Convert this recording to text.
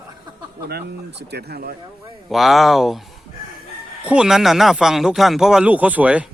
คู่นั้น17,500 ว้าว คู่นั้นน่ะน่าฟังทุกท่าน เพราะว่าลูกเขาสวย